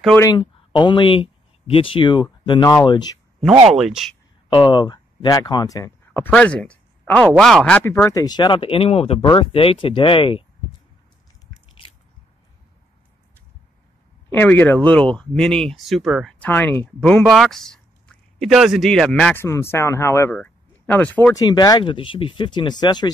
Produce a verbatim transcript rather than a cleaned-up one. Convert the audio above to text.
Coding only gets you the knowledge, knowledge of that content. A present. Oh, wow. Happy birthday. Shout out to anyone with a birthday today. And we get a little mini, super tiny boombox. It does indeed have maximum sound, however. Now there's fourteen bags, but there should be fifteen accessories.